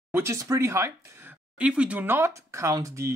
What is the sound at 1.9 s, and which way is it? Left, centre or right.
Speech, right.